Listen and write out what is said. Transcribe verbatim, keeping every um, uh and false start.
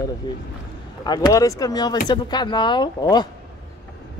Agora esse caminhão vai ser do canal, ó.